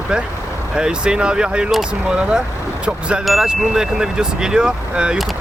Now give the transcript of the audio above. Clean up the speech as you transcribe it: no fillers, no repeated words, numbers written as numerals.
Hüseyin abiye hayırlı olsun bu arada. Çok güzel bir araç. Bunun da yakında videosu geliyor. YouTube.